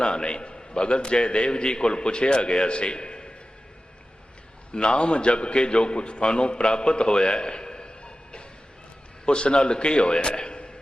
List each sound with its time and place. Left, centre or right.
0.0 s a man's voice: left
4.7 s a man's voice: left